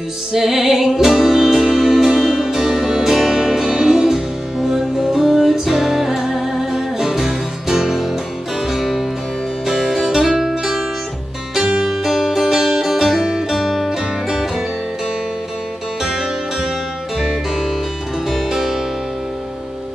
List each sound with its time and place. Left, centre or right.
0.3 s music: centre
11.8 s music: centre
16.0 s music: centre
18.3 s music: centre